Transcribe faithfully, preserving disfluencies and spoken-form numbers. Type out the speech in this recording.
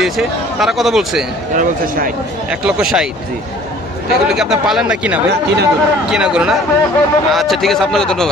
দিয়েছে, তারা কত বলছে? তারা বলছে ষাট। এক লক্ষ ষাট। জি। তো এগুলো কি আপনার পালেন না কিনা ভাই? কিনা গরু। কিনা গরু না? আচ্ছা ঠিক আছে, আপনাকে ধন্যবাদ।